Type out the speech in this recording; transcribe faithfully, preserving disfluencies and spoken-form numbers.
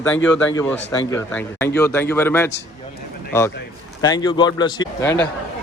Thank you, thank you, boss. Thank you, thank you, thank you, thank you very much. Okay, thank you. God bless you. വേണ്ടേ?